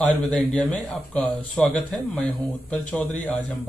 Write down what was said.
Ayurveda India में आपका स्वागत है। मैं हूं उत्पल चौधरी। आज हम